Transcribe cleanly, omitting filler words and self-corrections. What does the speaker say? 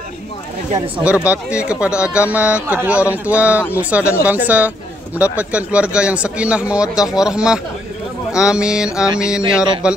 Berbakti kepada agama, kedua orang tua, nusa dan bangsa, mendapatkan keluarga yang sakinah, mawaddah, warahmah. Amin, amin, ya rabbal.